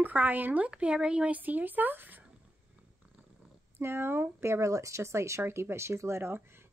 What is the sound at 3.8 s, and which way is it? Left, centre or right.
Speech, right.